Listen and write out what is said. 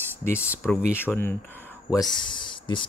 This provision was